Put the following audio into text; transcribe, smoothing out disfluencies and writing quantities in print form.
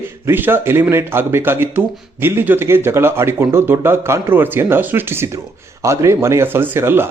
Risha eliminate ಆಗಬೇಕಾಗಿತ್ತು. ಗಿಲ್ಲಿ ಜೊತೆಗೆ ಜಗಳ ಆಡಿಕೊಂಡು ದೊಡ್ಡ ಕಾಂಟ್ರವರ್ಸಿಯನ್ನ ಸೃಷ್ಟಿಸಿದ್ರು. ಆದರೆ ಮನೆಯ ಸದಸ್ಯರೆಲ್ಲ.